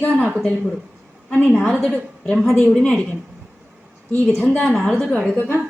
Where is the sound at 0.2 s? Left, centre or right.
Centre.